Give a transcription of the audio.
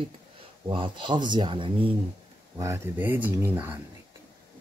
وهتحافظي على مين وهتبعدي مين عنك.